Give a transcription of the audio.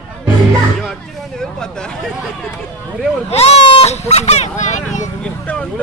ஒரே ஒரு.